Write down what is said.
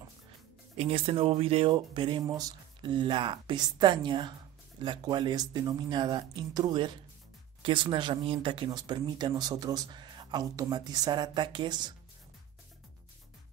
En este nuevo video veremos la pestaña, la cual es denominada Intruder, que es una herramienta que nos permite a nosotros automatizar ataques.